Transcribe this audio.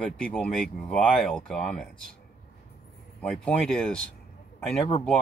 But people make vile comments. My point is, I never block.